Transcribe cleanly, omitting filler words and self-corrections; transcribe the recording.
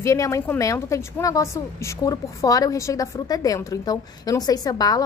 Vi a minha mãe comendo, tem tipo um negócio escuro por fora e o recheio da fruta é dentro. Então, eu não sei se é bala.